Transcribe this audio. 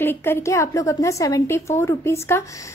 click करके आप लोग अपना 74 रुपीज़ का